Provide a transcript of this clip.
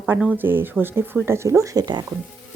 যে সজনে ফুলটা ছিল সেটা এখন।